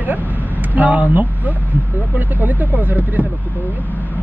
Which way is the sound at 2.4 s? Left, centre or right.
Right.